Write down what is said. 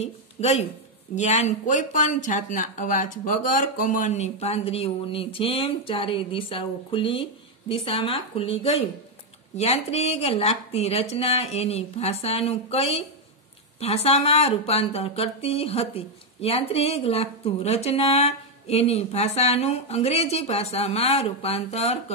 ગયું. જ્ઞાન કોઈ પણ જાતના અવાજ વગર કમળની પાંદડીઓની જેમ ચારે દિશામાં ખુલી ગયું. યાંત્રિક લાગતી રચના એની ભાષાનું કઈ ભાષામાં રૂપાંતર કરતી હતી? યાંત્રિક લાગતું રચના એની ભાષાનું અંગ્રેજી ભાષામાં રૂપાંતર.